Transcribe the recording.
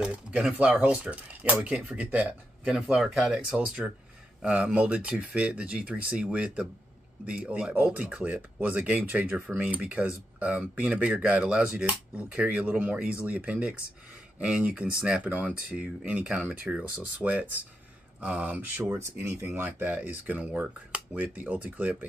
The Gun and Flower holster. Yeah, we can't forget that. Gun and Flower Kydex holster, molded to fit the G3C with the Ulticlip was a game changer for me because being a bigger guy, it allows you to carry a little more easily appendix, and you can snap it onto any kind of material. So sweats, shorts, anything like that is going to work with the Ulticlip.